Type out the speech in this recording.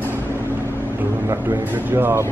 I'm not doing a good job.